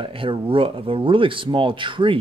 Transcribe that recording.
Hit a root of a really small tree.